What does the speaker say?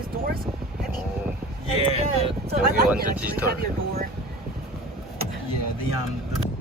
Doors heavy. 오, Yeah. 여기 So I like it, actually, 완전 디지털. heavier door. Yeah, the